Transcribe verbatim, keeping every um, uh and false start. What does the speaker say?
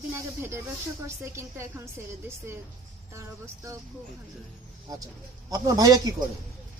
দিন আগে ভেটের ব্যবসা করছে, কিন্তু এখন ছেড়ে দিছে। তার অবস্থা খুব ভালো। আচ্ছা, আপনার ভাইয়া কি করে?